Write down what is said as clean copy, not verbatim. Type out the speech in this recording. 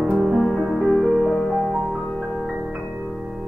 (no speech)